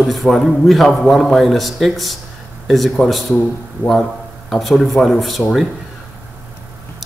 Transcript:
Value, we have 1 minus x is equals to 1 absolute value of, sorry.